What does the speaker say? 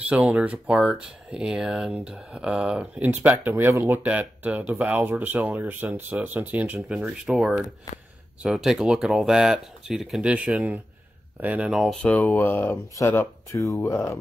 Cylinders apart and inspect them. We haven't looked at the valves or the cylinders since the engine's been restored. So take a look at all that, see the condition, and then also set up to